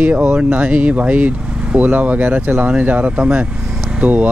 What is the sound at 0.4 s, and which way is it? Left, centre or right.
Speech, right.